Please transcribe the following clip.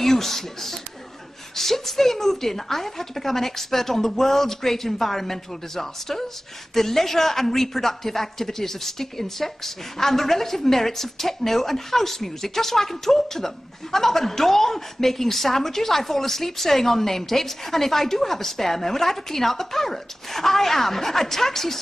Useless. Since they moved in, I have had to become an expert on the world's great environmental disasters, the leisure and reproductive activities of stick insects, and the relative merits of techno and house music, just so I can talk to them. I'm up at dawn making sandwiches, I fall asleep sewing on name tapes, and if I do have a spare moment, I have to clean out the parrot. I am a taxi.